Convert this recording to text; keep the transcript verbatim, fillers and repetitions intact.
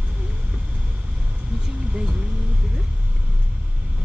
Ничего не дают, да?